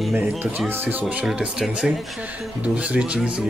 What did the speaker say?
में एक तो चीज़ थी सोशल डिस्टेंसिंग, दूसरी चीज़।